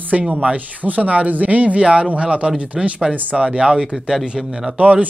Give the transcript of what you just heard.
100 ou mais funcionários, enviar um relatório de transparência salarial e critérios remuneratórios.